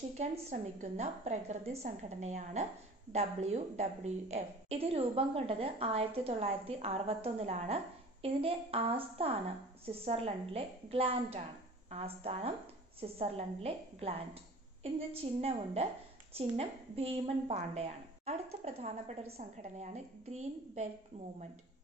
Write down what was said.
രക്ഷിക്കാൻ ശ്രമിക്കുന്ന പ്രകൃതി സംഘടനയാണ് WWF. ഇത് രൂപം കൊണ്ടത് 1961-ലാണ്. ഇതിന്റെ ആസ്ഥാനം സ്വിറ്റ്സർലൻഡിലെ ഗ്ലാൻഡ് ആണ്. ആസ്ഥാനം സ്വിറ്റ്സർലൻഡിലെ ഗ്ലാൻഡ്. ഇതിന്റെ ചിഹ്നമുണ്ട്. ചിഹ്നം ഭീമൻ പാണ്ഡയാണ്. അടുത്ത പ്രധാനപ്പെട്ട ഒരു സംഘടനയാണ് green belt movement.